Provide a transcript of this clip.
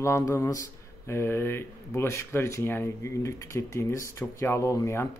Kullandığınız bulaşıklar için, yani günlük tükettiğiniz çok yağlı olmayan.